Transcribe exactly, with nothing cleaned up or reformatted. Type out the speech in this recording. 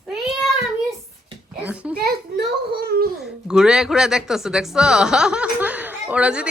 Liam, you, s- it's, there's no homie. ঘুরে ঘুরে দেখতেছে, দেখছো? ওরা যদি।